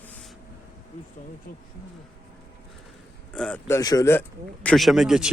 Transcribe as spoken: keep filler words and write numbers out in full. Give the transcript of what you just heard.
Evet, ben şöyle köşeme geçeyim.